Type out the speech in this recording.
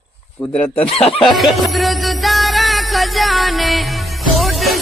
કુદરત. કુદરત તારા ખજાને ખોટ.